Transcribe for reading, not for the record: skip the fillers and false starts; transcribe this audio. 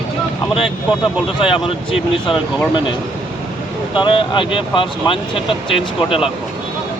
আমরা এক কথা বলতে চাই, আমাদের চিফ মিনিস্টার গভর্নমেন্টের তারা আগে ফার্স্ট মাইন্ডসেটটা চেঞ্জ করতে লাগবো।